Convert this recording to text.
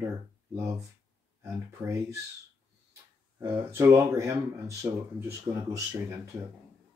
Love and Praise. It's a longer hymn, and so I'm just going to go straight into it.